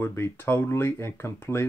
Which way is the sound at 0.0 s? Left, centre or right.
Left.